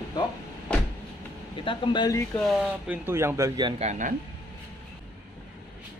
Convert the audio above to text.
Tutup. Kita kembali ke pintu yang bagian kanan.